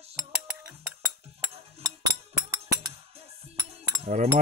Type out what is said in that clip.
Аромат.